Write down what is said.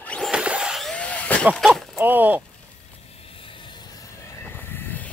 Oh.